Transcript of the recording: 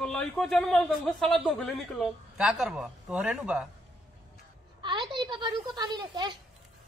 लइको जन्मल त उहो साला दोगले निकलल। का करब, तोहरे नु बा। आवे तेरी पापा, रुको पानी लेके।